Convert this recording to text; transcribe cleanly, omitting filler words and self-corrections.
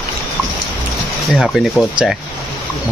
Ini HP ini kocek.